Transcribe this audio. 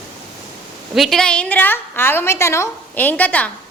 విట్టుగా ఏందిరా ఆగమైతాను, ఏం కథ?